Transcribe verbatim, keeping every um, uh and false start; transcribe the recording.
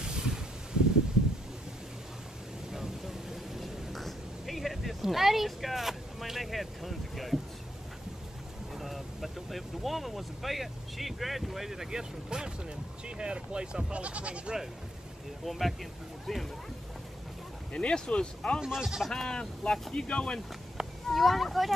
He had this, No. this guy, I mean, they had tons of goats. And, uh, but the, the woman was a vet. She had graduated, I guess, from Clemson, and she had a place off Holly Springs Road, yeah. Going back in towards them. And this was almost behind, like you going. You want to go down?